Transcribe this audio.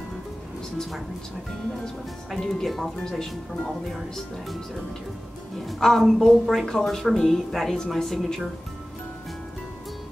It was inspiring, so I painted that as well. I do get authorization from all the artists that I use their material. Yeah. Bold, bright colors for me, that is my signature.